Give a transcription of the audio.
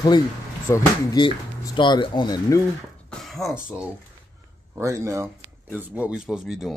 Clee so he can get started on a new console right now is what we're supposed to be doing.